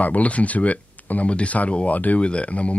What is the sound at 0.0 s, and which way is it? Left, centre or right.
Speech, left.